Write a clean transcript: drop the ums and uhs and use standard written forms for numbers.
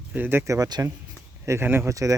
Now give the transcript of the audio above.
এই যে দেখতে পাচ্ছেন, এখানে হচ্ছে।